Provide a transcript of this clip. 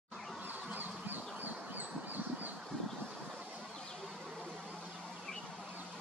(no speech)